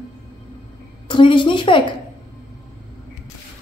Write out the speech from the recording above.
Dreh dich nicht weg.